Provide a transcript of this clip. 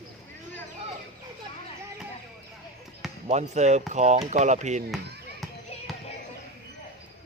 บอลเสิร์ฟของกรพิน